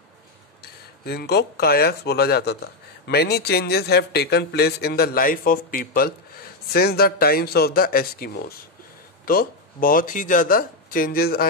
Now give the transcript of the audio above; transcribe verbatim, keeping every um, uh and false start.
जिनको कायाक्स बोला जाता था। Many changes have taken place in the life of people since the times of the Eskimos. तो बहुत ही ज़्यादा चेंजेस आए।